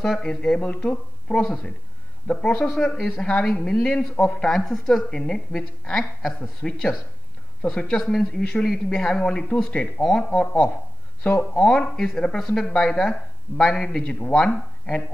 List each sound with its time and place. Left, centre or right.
0.0 s a woman's voice: centre
8.4 s a woman's voice: centre